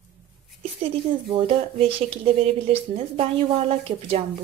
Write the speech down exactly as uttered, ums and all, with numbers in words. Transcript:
İstediğiniz boyda ve şekilde verebilirsiniz. Ben yuvarlak yapacağım.